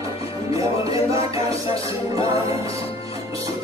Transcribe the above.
Un día volviendo a casa sin más.